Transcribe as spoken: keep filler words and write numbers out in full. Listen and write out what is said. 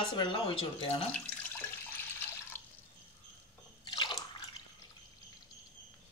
Glass വെള്ളം ഒഴിച്ചു കൊടുക്കുകയാണ്.